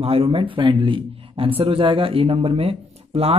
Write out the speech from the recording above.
Environment friendly. Answer हो जाएगा ए number में। प्लांट।